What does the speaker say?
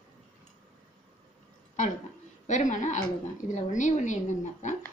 அவ்வளோதான் வருமானம், அவ்வளோதான். இதில் ஒன்றே ஒன்று என்னன்னாக்கா,